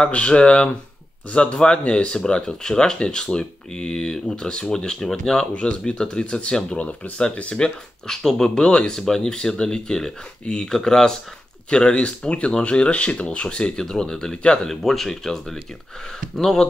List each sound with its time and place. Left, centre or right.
0.0 s speech: left
5.5 s speech: left
14.7 s speech: centre